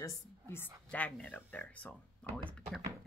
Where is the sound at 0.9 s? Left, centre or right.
Left.